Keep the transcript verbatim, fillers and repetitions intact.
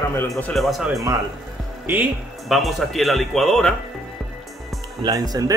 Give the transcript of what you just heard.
Caramelo, entonces le va a saber mal. Y vamos aquí a la licuadora, la encendemos.